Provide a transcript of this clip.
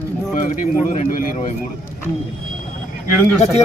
31/3/2023.